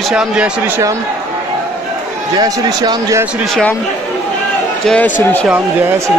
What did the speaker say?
Shyam, Jai Shri Shyam, Jai Shri Shyam, Jai Shri Shyam, Jai Shri Shyam, Jai Shri.